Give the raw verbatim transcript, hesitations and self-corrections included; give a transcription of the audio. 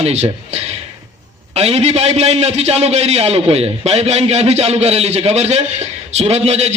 છે. અહીંથી પાઇપલાઇન નથી ચાલુ કરી આ લોકોએ. પાઇપલાઇન ક્યાંથી ચાલુ કરેલી છે, ખબર છે? સુરતનો જે.